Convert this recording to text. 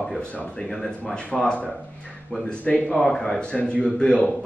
Of something, and that's much faster. When the state archive sends you a bill.